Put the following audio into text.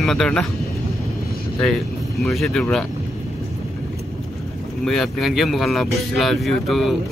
Mother na. Tai morise etu pra. Moi apni khan ke moikhan la bosti la view tu.